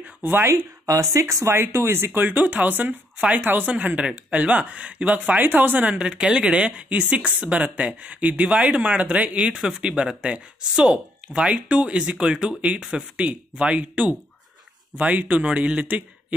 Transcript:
Y 6 Y2 is equal to 5100 ಅಲ್ವಾ? ಇವಾಗ 5100 ಕೆಳಗಡೆ ಈ 6 ಬರುತ್ತೆ. ಈ ಡಿವೈಡ್ ಮಾಡಿದ್ರೆ 850 ಬರುತ್ತೆ. So Y2 is equal to 850. Y2 ನೋಡಿ ಇಲ್ಲಿ.